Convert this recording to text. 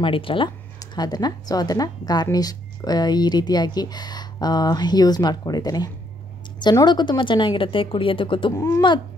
ಮಾಡಿದ್ರಲ್ಲ ಅದನ್ನು, ಸೊ ಅದನ್ನು ಗಾರ್ನಿಷ್ ಈ ರೀತಿಯಾಗಿ ಯೂಸ್ ಮಾಡ್ಕೊಂಡಿದ್ದೇನೆ. ಸೊ ನೋಡೋಕ್ಕೂ ತುಂಬ ಚೆನ್ನಾಗಿರುತ್ತೆ, ಕುಡಿಯೋದಕ್ಕೂ ತುಂಬ.